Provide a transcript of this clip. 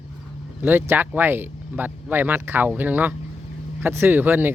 เลยจักไว้บัดไว้มัดเข่าพี่น้องเนาะ คันซื้อเพิ่นนี่